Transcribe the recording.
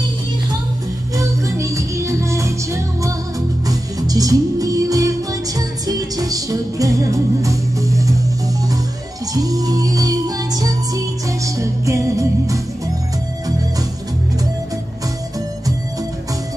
以后，如果你依然爱着我，就请你为我唱起这首歌，就请你为我唱起这首歌。